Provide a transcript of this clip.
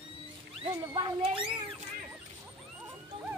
លេងរបស់លេងណា។